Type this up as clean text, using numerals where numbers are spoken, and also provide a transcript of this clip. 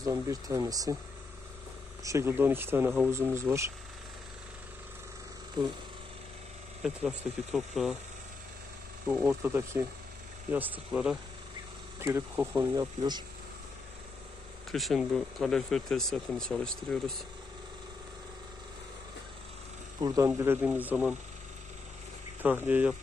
Bir tanesi. Bu şekilde 12 tane havuzumuz var. Bu etraftaki toprağa, bu ortadaki yastıklara girip kokonu yapıyor. Kışın bu kalorifer tesisatını çalıştırıyoruz. Buradan dilediğimiz zaman tahliye yap.